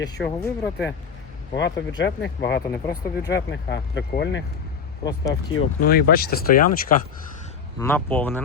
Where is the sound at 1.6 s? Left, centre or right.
Left.